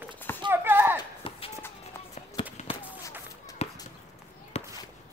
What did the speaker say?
My bad!